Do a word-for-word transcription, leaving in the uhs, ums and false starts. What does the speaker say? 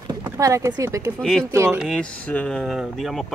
¿Para qué sirve? ¿Qué función Esto tiene? Es, eh, digamos,